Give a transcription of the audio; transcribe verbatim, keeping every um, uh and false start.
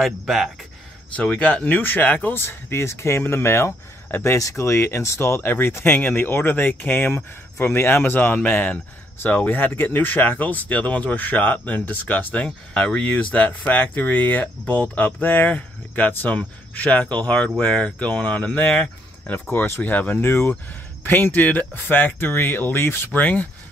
Back. So we got new shackles. These came in the mail. I basically installed everything in the order they came from the Amazon man. So we had to get new shackles. The other ones were shot and disgusting. I reused that factory bolt up there. Got some shackle hardware going on in there. And of course we have a new painted factory leaf spring.